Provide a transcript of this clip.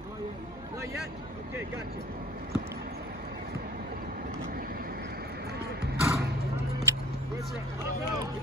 Not yet? Okay, gotcha.